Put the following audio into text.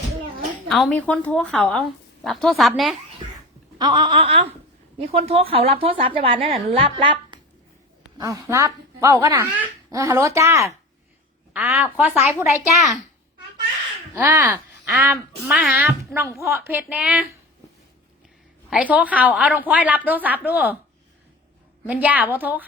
เอา มีคนโทรเข้า เอา รับโทรศัพท์แน่ เอา มีคนโทรเข้า รับโทรศัพท์จะบาดนั่นน่ะ รับ รับ เอา รับ เว้ากันน่ะ เออ ฮัลโหลจ้า ขอสายผู้ใดจ้า มาหาน้องเพาะเพชรแน่ ไผโทรเข้า เอา น้องพลอยรับโทรศัพท์ดู แม่นย่าบ่โทร